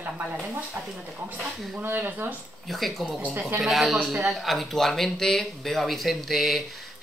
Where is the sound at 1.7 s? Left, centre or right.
Right.